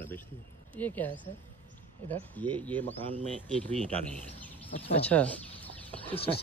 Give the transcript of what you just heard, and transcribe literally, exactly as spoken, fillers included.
बेच दिया। ये क्या है सर इधर? ये ये मकान में एक भी ईंटा नहीं है। अच्छा। अच्छा।